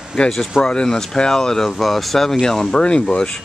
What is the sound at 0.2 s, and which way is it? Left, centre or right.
Speech, centre.